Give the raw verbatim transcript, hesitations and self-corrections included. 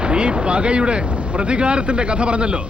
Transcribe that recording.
നീ പകയുടെ പ്രതികാരത്തിന്റെ കഥ പറഞ്ഞല്ലോ.